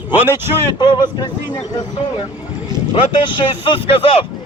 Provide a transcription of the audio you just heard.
Вони чують про Воскресіння Христове, про те, що Ісус сказав.